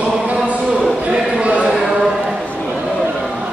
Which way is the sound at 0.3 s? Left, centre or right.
Right.